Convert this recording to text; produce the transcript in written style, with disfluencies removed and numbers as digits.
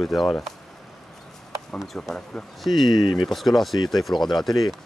Là. Ouais, mais tu vois pas la couleur. Si, mais parce que là, il faut le regarder à la télé.